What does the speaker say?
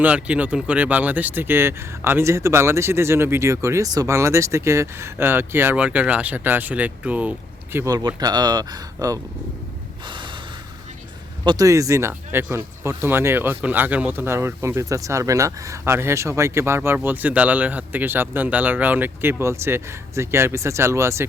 আর কি নতুন করে বাংলাদেশ থেকে, আমি যেহেতু বাংলাদেশিদের জন্য ভিডিও করি, সো বাংলাদেশ থেকে কেয়ার ওয়ার্কাররা আসাটা আসলে একটু কী বলবো অত ইজি না এখন বর্তমানে। এখন আগের মতন আর ওরকম ভিসা ছাড়বে না। আর হ্যাঁ, সবাইকে বারবার বলছি দালালের হাত থেকে সাবধান। দালালরা অনেককেই বলছে যে কেয়ার ভিসা চালু আছে।